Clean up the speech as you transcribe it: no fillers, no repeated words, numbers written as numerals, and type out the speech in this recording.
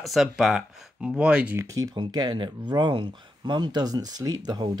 That's a bat. Why do you keep on getting it wrong? Mum doesn't sleep the whole